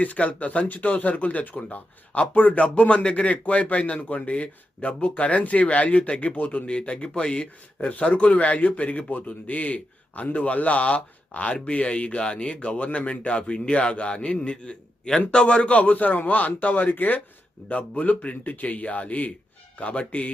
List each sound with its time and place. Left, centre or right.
0.0 s a man's voice: left
7.8 s a man's voice: left
17.7 s a man's voice: left